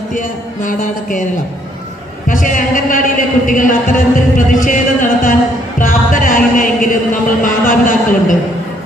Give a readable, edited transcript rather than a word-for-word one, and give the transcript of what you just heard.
നാടാണ് കേരളം. പക്ഷേ അംഗൻവാടിയിലെ കുട്ടികൾ അത്തരത്തിൽ പ്രതിഷേധം നടത്താൻ പ്രാപ്തരായില്ല എങ്കിലും നമ്മൾ മാതാപിതാക്കളുണ്ട്.